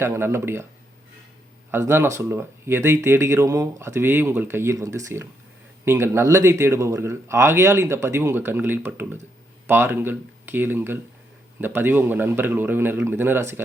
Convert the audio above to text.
நல்லபடியாக. அதுதான் நான் சொல்லுவேன். எதை தேடுகிறோமோ அதுவே உங்கள் கையில் வந்து சேரும். நீங்கள் நல்லதை தேடுபவர்கள். ஆகையால் இந்த பதிவு உங்கள் கண்களில் பட்டுள்ளது. பாருங்கள், கேளுங்கள். இந்த பதிவை உங்கள் நண்பர்கள், உறவினர்கள், மிதுனராசிக்காரர்கள்.